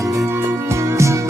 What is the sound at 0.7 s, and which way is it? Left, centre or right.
Music, right.